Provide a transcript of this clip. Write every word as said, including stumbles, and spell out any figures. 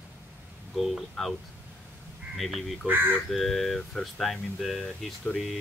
Go out, maybe because it was the first time in the history.